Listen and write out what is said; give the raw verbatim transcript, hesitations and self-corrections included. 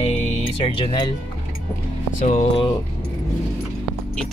Kay Sir Jonel. So, ito.